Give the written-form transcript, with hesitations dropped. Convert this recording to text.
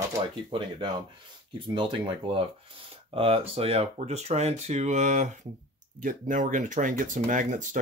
That's why I keep putting it down. It keeps melting my glove. So yeah, we're just trying to now we're going to try and get some magnets stuck.